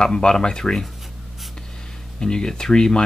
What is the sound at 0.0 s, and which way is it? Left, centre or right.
Speech, left.